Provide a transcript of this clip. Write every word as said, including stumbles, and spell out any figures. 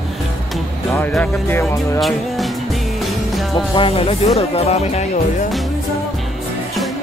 Rồi ra cáp treo mọi người ơi. Một khoang này nó chứa được ba mươi hai người á.